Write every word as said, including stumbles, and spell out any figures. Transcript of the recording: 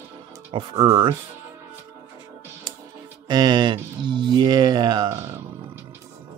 of Earth. And yeah.